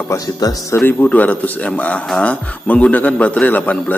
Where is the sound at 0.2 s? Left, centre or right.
Left.